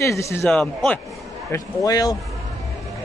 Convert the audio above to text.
This is oil. There's oil.